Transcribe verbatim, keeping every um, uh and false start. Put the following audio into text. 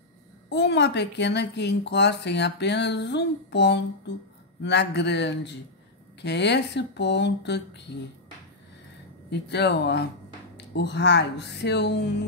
Uma pequena que encosta em apenas um ponto na grande, que é esse ponto aqui. Então, ó, o raio C um.